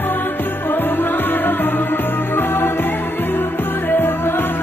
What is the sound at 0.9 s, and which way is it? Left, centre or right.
Music, left.